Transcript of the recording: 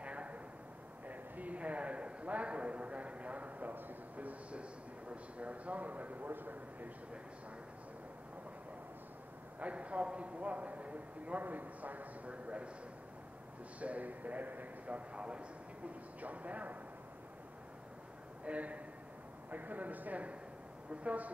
Happened. And he had a collaborator, a guy named Jan Rafelski, who's a physicist at the University of Arizona, who had the worst reputation of any scientist I've ever come across. I'd call people up, and they would, normally scientists are very reticent to say bad things about colleagues, and people just jump down. And I couldn't understand. Rafelski